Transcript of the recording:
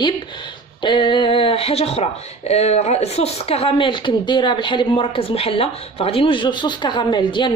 حاجة أخرى، sauce caramel كنت دايرة بالحليب المركز محلى، فغادي نوجدوا sauce caramel ديالنا.